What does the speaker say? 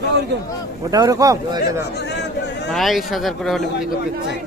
ওটা ওরকম 22,000 করে হলে বিক্রি করতে চাই।